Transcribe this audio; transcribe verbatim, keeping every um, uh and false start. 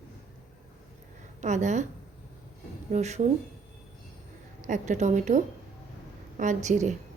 আদা, রসুন, একটা টমেটো আর জিরে।